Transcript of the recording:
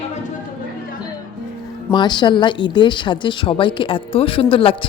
মাশাআল্লাহ, ঈদের সাজে সবাইকে এত সুন্দর লাগছে।